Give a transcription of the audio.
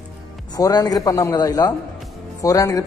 Four hand grip అన్నాం కదా, ఇలా four hand grip.